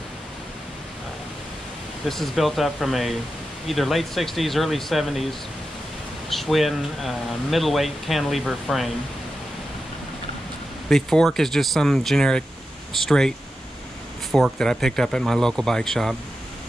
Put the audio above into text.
This is built up from a either late 60s, early 70s Schwinn middleweight cantilever frame. The fork is just some generic straight fork that I picked up at my local bike shop.